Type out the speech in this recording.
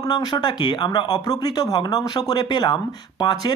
ভগ্নাংশটাকে আমরা অপ্রকৃত ভগ্নাংশ করে পেলাম 5-এর।